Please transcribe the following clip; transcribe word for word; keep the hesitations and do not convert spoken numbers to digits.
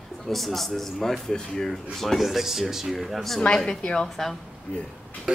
What's this? This is my fifth year. This is you guys' My sixth year. sixth year. Yeah. So This is my like, fifth year also. Yeah.